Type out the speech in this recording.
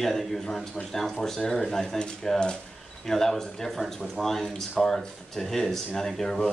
I think he was running too much downforce there, and I think you know, that was a difference with Ryan's car to his. You know, I think they were both.